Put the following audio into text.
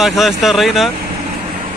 Arkadaşlar Reyna.